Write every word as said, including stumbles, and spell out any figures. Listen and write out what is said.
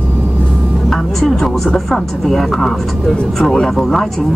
And two doors at the front of the aircraft. Floor level lighting.